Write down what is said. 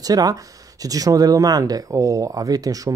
Piacerà. Se ci sono delle domande o avete insomma